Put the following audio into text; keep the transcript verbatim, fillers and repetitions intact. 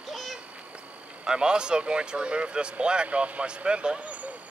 I'm also going to remove this black off my spindle.